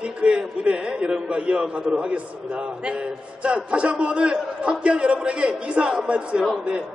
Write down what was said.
핑크의 무대 여러분과 이어가도록 하겠습니다. 네. 자, 다시 한번 오늘 함께한 여러분에게 인사 한번 해주세요. 네.